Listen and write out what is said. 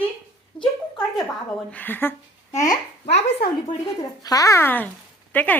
Jeep खूप काढते बाबा. हे बाबा, सावली पडली का तुला? हा, ते काय.